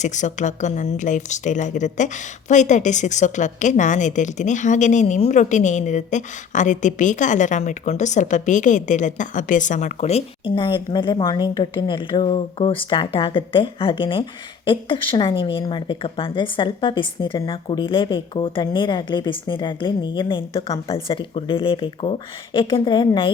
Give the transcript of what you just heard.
6 ಓ clock ನನ್ನ life style ಆಗಿರುತ್ತೆ. 5:30, 6 ಓ ಕ್ಲಾಕ್ಗೆ ನಾನು ಎದ್ದೇಳ್ತೀನಿ. ಹಾಗೆಯೇ ನಿಮ್ಮ ರೊಟೀನ್ ಏನಿರುತ್ತೆ, ಆ ರೀತಿ ಬೇಗ ಅಲಾರಾಮ್ ಇಟ್ಕೊಂಡು ಸ್ವಲ್ಪ ಬೇಗ ಎದ್ದೇಳೋದನ್ನ ಅಭ್ಯಾಸ ಮಾಡ್ಕೊಳ್ಳಿ. ಇನ್ನು ಎದ್ಮೇಲೆ ಮಾರ್ನಿಂಗ್ ರೊಟೀನ್ ಎಲ್ರಿಗೂ ಸ್ಟಾರ್ಟ್ ಆಗುತ್ತೆ. ಹಾಗೆಯೇ ಎದ್ದ ತಕ್ಷಣ ನೀವೇನು ಮಾಡಬೇಕಪ್ಪ ಅಂದರೆ, ಸ್ವಲ್ಪ ಬಿಸಿನೀರನ್ನು ಕುಡಿಲೇಬೇಕು. ತಣ್ಣೀರಾಗಲಿ ಬಿಸಿನೀರಾಗಲಿ ನೀರನ್ನಂತೂ ಕಂಪಲ್ಸರಿ ಕುಡಿಲೇಬೇಕು. ಏಕೆಂದರೆ ನೈಟ್.